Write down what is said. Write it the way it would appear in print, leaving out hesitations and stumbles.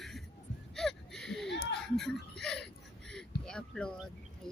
I-upload.